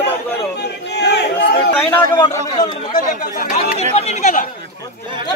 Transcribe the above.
బాబు గారు. అయినాక. కదా.